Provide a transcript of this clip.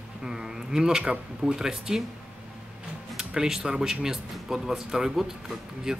Немножко будет расти количество рабочих мест по 2022 год, где-то.